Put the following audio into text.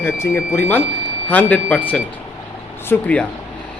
হ্যাচিংয়ের পরিমাণ 100%। শুক্রিয়া।